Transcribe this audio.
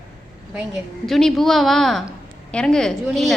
வாங்க. ஜூனி பூவா வா, இறங்கு. ஜூனி.